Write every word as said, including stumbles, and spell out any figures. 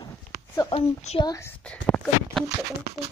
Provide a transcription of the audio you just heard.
So I'm just gonna keep it like this.